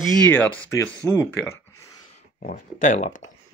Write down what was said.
Ты супер. Ой, дай лапку.